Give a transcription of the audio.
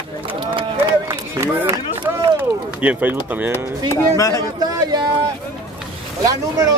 Kevin y para Soul. Y en Facebook también. Siguiente batalla. La número